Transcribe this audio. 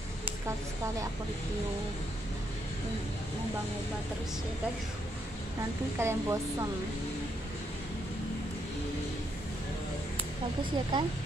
Sekali-sekali aku review, ngubah-ngubah terus ya guys, nanti kalian bosen. Bagus ya kan?